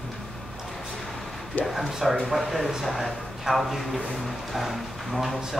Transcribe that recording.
Yeah. I'm sorry, what does tau do in normal cells?